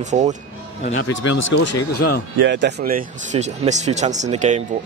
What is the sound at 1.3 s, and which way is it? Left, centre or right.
Speech, left.